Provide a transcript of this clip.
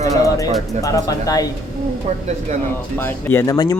Dalawa rin, para Partner sila. pantay. Partner sila ng cheese. Partner. Yan naman yung